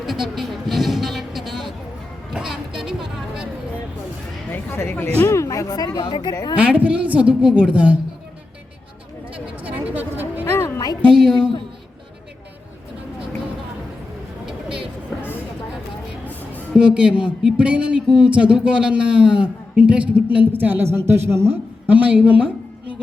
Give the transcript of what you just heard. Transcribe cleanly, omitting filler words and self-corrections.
కదండి, ఇంట్లోనే ఉండాలంట కదా. ఇంకా అందుకని మా నాన్నగారు మైక్ సరిగ్గా లేదు. మైక్ సరిగ్గా దగ్గర. ఆడపిల్లలు చదువుకోకూడదా? మైక్. అయ్యో. ఇంట్లోనే పెట్టారు. ఇంకా నాకు చదువు రాలేదు. ఇప్పుడు నేను ఓకే అమ్మా, ఇప్పుడైనా నీకు చదువుకోవాలన్న ఇంట్రెస్ట్ పుట్టినందుకు చాలా సంతోషం అమ్మా. అమ్మా, ఇవ్వమ్మా. నువ్వు.